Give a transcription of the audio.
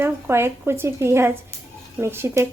কয়েক কুচি পেঁয়াজ মিক্সিতে।